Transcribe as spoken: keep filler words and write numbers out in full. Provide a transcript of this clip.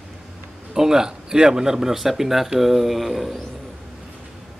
Oh enggak, iya benar-benar saya pindah ke.